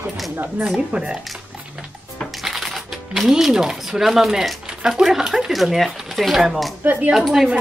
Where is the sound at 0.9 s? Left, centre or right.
Right.